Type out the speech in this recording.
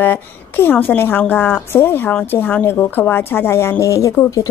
ခေတ်ဟောင်းစနစ်ဟောင်းက စရိုက်ဟောင်းအကျင့်ဟောင်းတွေကို ခဝါချကြရနေ ယခုဖြစ်